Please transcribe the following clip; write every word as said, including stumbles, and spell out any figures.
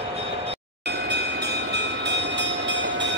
(no speech)